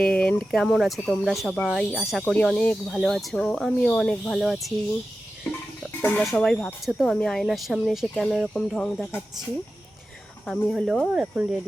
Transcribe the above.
Friend, কেমন আছো তোমরা সবাই? আশা করি অনেক ভালো আছো। আমিও অনেক ভালো আছি। তোমরা সবাই ভাবছো তো আমি আয়নার সামনে এসে কেন এরকম ঢং দেখাচ্ছি? আমি হলো এখন রেডি।